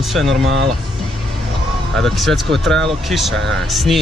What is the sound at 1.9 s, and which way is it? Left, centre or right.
Speech, centre.